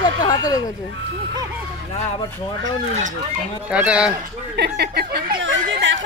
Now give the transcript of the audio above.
একটা হাতে রেখেছে। না, আবার ছোঁয়াটাও নিয়ে নিয়েছে। টাটা।